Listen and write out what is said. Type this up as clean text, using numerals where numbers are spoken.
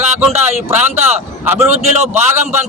కాకుండా ఈ ప్రాంత అభివృద్ధిలో భాగం.